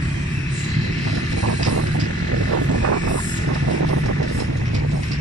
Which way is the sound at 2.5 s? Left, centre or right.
Right.